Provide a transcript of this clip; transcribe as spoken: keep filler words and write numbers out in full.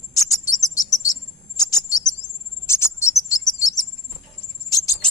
(no speech)